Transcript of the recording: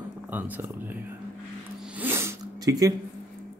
Answer हो जाएगा, ठीक है।